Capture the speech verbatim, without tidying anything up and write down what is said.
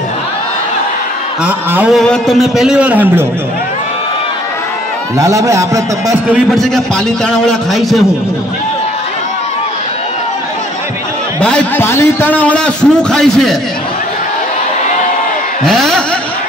આ આવો અવાજ તો મેં પહેલી વાર સાંભળ્યો. લાલાભાઈ, આપણે તપાસ કરવી પડશે કે પાલીતાણા વાળા ખાય છે હું? ભાઈ, પાલીતાણા વાળા શું ખાય છે? હે?